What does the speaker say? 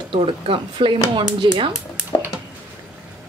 കൊടുക്കാം. Flame on ചെയ്യാം.